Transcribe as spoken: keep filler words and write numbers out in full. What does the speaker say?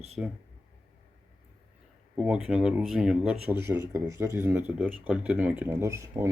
Bu makineler uzun yıllar çalışır arkadaşlar. Hizmet eder. Kaliteli makineler.